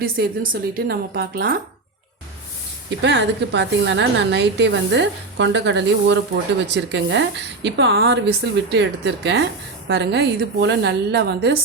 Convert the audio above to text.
எப்படி செய்யுதுன்னு சொல்லிட்டு நம்ம பார்க்கலாம். இப்போ அதுக்கு பார்த்திங்கன்னா நான் நைட்டே வந்து கொண்டக்கடலையை ஊற போட்டு வச்சுருக்கேங்க. இப்போ 6 விசில் விட்டு எடுத்திருக்கேன். பாருங்கள், இது போல் நல்லா வந்து